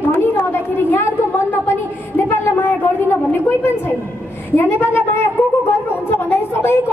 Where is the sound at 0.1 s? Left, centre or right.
Left.